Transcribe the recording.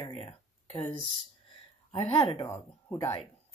Area, because I've had a dog who died.